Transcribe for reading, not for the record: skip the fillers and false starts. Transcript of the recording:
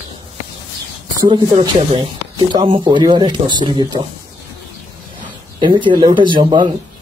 ସୁରକ୍ଷିତ ରଖିବା ପାଇଁ, କିନ୍ତୁ ଆମ ପରିବାର ଏଠି ଅସୁରକ୍ଷିତ। ଏମିତି ହେଲେ ଗୋଟେ ଯବାନ।